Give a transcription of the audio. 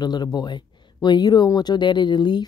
The little boy. When you don't want your daddy to leave.